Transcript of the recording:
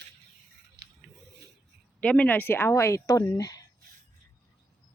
เดี๋ยวแม่น้อยสิเอาไอ้ต้น